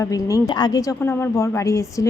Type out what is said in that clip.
Building. আগে যখন আমার বর বাড়ি এসেছিল।